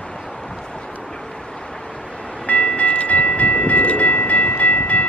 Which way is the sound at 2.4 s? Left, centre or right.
Left.